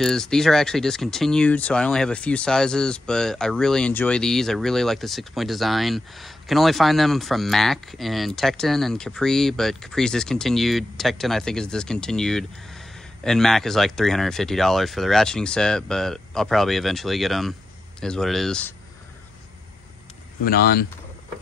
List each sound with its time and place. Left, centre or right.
0.0 s speech: centre
20.4 s speech: left